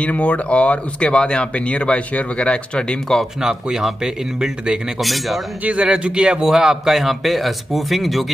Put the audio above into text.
Mode और उसके बाद यहाँ पे near by share वगैरह एक्स्ट्रा डिम का ऑप्शन आपको यहाँ पे इनबिल्ट देखने को मिल जाता है। चीज रह चुकी है वो है आपका यहाँ पे स्पूफिंग, जो कि